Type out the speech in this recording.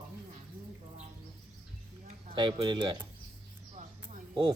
ใส่ไปเรื่อยๆ โอ้